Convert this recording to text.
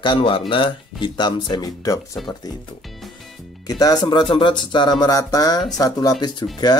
Warna hitam semi-dock seperti itu. Kita semprot-semprot secara merata, satu lapis juga.